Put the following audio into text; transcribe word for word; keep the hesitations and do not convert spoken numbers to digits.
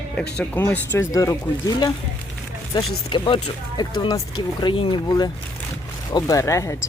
Якщо комусь щось до рукоділля, це щось таке бачу, як то в нас такі в Україні були обереги.